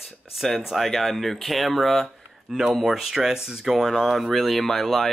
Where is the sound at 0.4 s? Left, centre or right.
Centre.